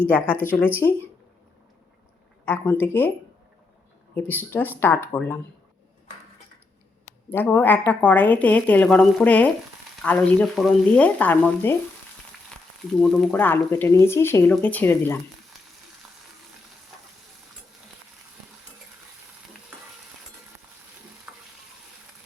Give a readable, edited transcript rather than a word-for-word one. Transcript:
দেখাতে চলেছি। এখন থেকে এপিসোডটা স্টার্ট করলাম। দেখো, একটা কড়াইতে তেল গরম করে কালো জিরে ফোড়ন দিয়ে তার মধ্যে ডুমো ডুমো করে আলু কেটে নিয়েছি, সেগুলোকে ছেড়ে দিলাম।